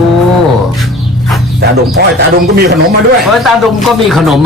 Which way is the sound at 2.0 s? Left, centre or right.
Right.